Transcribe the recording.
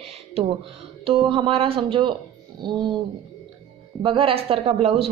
तो हमारा समझो बगैर अस्तर का ब्लाउज़।